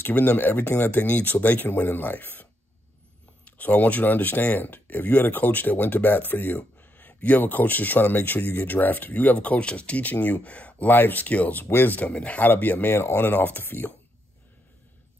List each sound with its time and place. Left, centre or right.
0.1 s speech: left
3.4 s speech: left
10.9 s speech: left
11.6 s speech: left
12.0 s speech: left
12.9 s speech: left